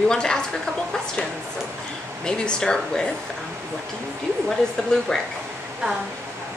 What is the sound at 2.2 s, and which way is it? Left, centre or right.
Speech, centre.